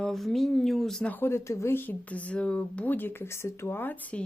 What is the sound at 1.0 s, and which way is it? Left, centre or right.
Speech, left.